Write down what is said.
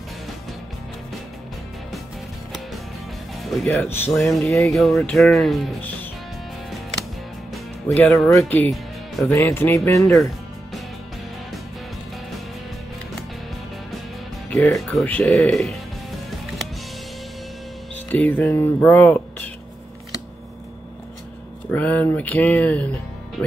We got Slam Diego Returns. We got a rookie of Anthony Bender. Garrett Crochet. Stephen Brault. Ryan McCann.